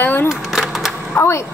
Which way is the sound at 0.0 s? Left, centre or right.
Left.